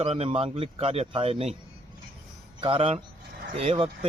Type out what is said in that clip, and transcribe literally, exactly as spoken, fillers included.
અને માંગલિક કાર્ય થાય નહીં, કારણ કે એ વખતે.